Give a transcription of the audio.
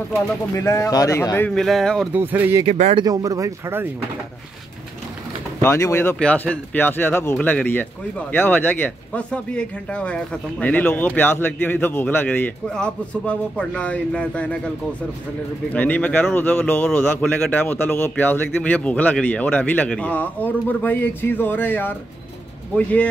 वालों को मिला है और हमें भी मिला है। और दूसरे ये कि बैठ जाओ उमर भाई, खड़ा नहीं हो जा रहा। हाँ जी, मुझे तो प्यास से ज़्यादा भूख लग रही है। कोई बात क्या वजह क्या है? बस अभी एक घंटा हुआ खत्म। नहीं, लोगों को प्यास लगती है, मुझे तो भूख लग रही है। कोई आप सुबह वो पढ़ना इन्ना ताइना कल कौसर। नहीं, मैं कह रहा हूँ लोगों रोज़ा खोलने का टाइम होता है, लोगों को प्यास लगती है, मुझे भूख लग रही है और हैवी लग रही है। हाँ, और उमर भाई एक चीज़ और है यार, वो ये।